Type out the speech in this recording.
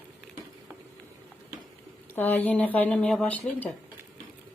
Daha yeni kaynamaya başlayınca.